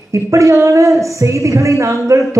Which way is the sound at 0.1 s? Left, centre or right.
Right.